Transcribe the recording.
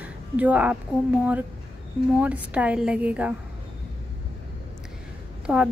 जो आपको मोर स्टाइल लगेगा। तो आप।